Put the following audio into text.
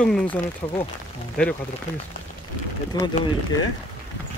능선을 타고 내려가도록 하겠습니다. 드문드문 이렇게.